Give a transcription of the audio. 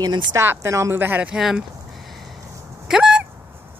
And then stop, then I'll move ahead of him. Come on.